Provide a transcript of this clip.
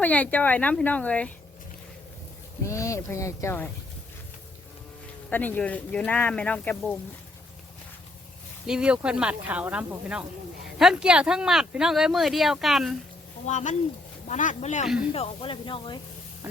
พ่อใหญ่จอยน้ำพี่น้องเอ้ย นี่พ่อใหญ่จอย ตอนนี้อยู่หน้าแม่น้องแกบุม รีวิวคนหมัดเขาน้ำผมพี่น้อง ทั้งเกี่ยวทั้งหมัดพี่น้องเอ้ยมือเดียวกัน เพราะว่ามันบานาดบ่แล้วมันดอกบ่แล้วพี่น้องเอ้ย